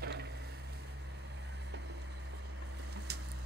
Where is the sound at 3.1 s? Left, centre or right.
Right.